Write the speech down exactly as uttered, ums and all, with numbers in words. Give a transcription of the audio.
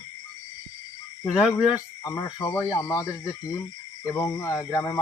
তো যাই হোক ভিউয়ার্স, আমরা সবাই আমাদের যে টিম এবং আহ, গ্রামের।